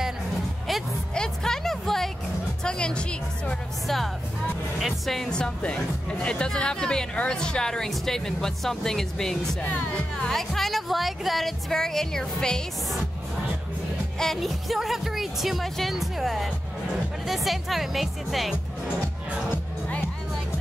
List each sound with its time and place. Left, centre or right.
1.1 s music: centre
2.6 s a woman's voice: centre
3.8 s speech: centre
9.6 s speech: centre
10.3 s speech: centre
14.1 s speech: centre